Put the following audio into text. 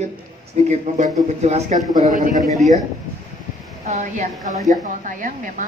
Sedikit membantu menjelaskan kepada rekan-rekan media. Ya, kalau jadwal tayang memang.